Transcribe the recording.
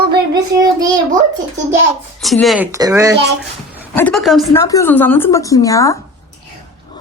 Bu bebe suyu değil, bu çiçek. Çilek, evet. Çilek. Hadi bakalım siz ne yapıyorsunuz, anlatın bakayım ya.